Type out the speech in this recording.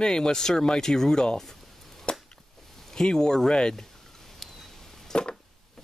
Name was Sir Mighty Rudolph. He wore red.